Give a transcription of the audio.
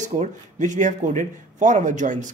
Code which we have coded for our joins.